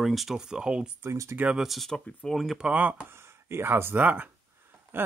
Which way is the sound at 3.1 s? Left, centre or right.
Right.